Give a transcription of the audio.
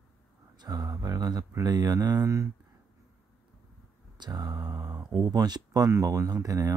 자, 빨간색 플레이어는 자, 5번, 10번 먹은 상태네요.